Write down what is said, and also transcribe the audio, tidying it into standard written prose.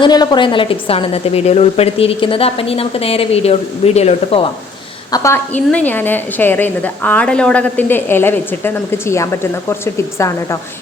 അങ്ങനെയുള്ള കുറേ നല്ല ടിപ്സാണ് ഇന്നത്തെ വീഡിയോയിൽ ഉൾപ്പെടുത്തിയിരിക്കുന്നത്. അപ്പം ഇനി നമുക്ക് നേരെ വീഡിയോയിലോട്ട് പോവാം. അപ്പോൾ ഇന്ന് ഞാൻ ഷെയർ ചെയ്യുന്നത് ആടലോടകത്തിൻ്റെ ഇല വെച്ചിട്ട് നമുക്ക് ചെയ്യാൻ പറ്റുന്ന കുറച്ച് ടിപ്സാണ് കേട്ടോ.